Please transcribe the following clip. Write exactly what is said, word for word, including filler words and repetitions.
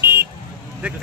দেখতে।